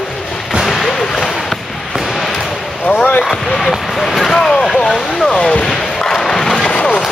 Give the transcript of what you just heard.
All right. Oh, no.